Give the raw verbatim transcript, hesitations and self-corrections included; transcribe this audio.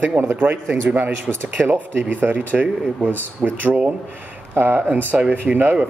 I think one of the great things we managed was to kill off D B thirty-two. It was withdrawn. Uh, and so if you know of